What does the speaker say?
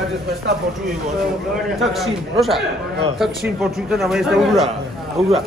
Sta poczuj, taksin, proszę. Taksin poczuj to na miejsce ura. Ura.